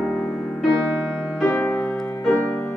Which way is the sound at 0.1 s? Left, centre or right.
Centre.